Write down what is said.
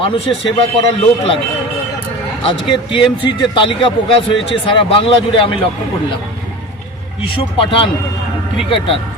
মানুষের সেবা করার লোক লাগে। আজকে টিএমসির যে তালিকা প্রকাশ হয়েছে সারা বাংলা জুড়ে আমি লক্ষ্য করলাম, ইউসুফ পাঠান ক্রিকেটার।